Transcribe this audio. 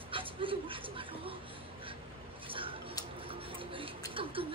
하지 마, 정말 하지 말어. 깜깜해.